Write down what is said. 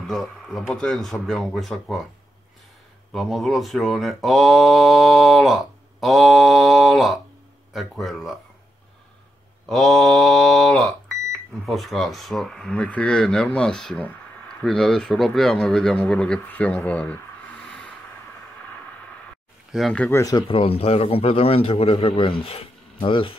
La potenza abbiamo questa qua, la modulazione ola, ola è quella, ola, un po' scarso, il mic gain è al massimo, quindi adesso lo apriamo e vediamo quello che possiamo fare. E anche questa è pronta, era completamente fuori frequenza. Adesso.